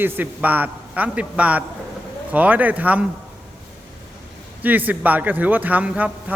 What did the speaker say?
20 บาท 30 บาท ขอให้ได้ทำ 20 บาทก็ถือว่าทำครับ